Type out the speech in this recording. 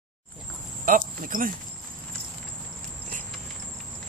Up, come in.